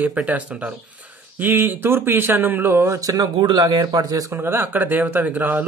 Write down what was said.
పెట్టేస్తుంటారు. ఈ తూర్పు ఈశాన్యంలో చిన్న గూడు లాగా ఏర్పాటు చేసుకున్నారు కదా, అక్కడ దేవతా విగ్రహాలు.